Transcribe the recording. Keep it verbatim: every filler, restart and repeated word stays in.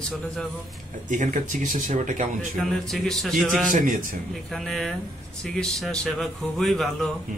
চলে যাব। এখানকার চিকিৎসা সেবাটা কেমন ছিল? এখানে চিকিৎসা সেবা কি চিকিৎসা নিয়েছেন? এখানে চিকিৎসা সেবা খুবই ভালো।